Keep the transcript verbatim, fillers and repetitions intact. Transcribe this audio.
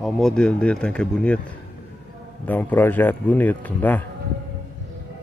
Olha o modelo dele, tem que é bonito. Dá um projeto bonito, não dá?